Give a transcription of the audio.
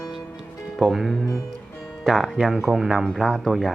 ผม จะยังคงนำพระตัวอย่าง